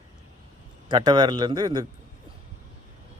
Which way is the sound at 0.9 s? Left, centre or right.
Centre.